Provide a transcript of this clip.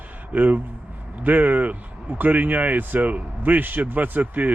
де укоріняється вище 20.